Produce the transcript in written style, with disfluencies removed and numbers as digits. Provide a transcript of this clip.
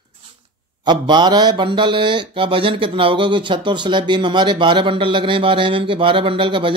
अब 12 बंडल का वजन कितना होगा, क्योंकि छत और स्लैब बीम हमारे 12 बंडल लग रहे हैं, 12 mm के 12 बंडल का वजन।